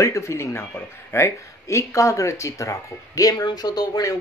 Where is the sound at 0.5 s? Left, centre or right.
Left.